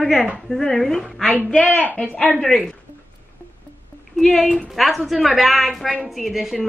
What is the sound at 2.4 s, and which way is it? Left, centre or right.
Speech, centre.